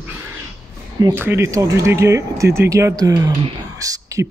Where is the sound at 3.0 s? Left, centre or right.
Right.